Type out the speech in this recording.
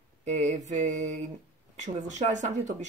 וכשהוא מבושל שמתי אותו.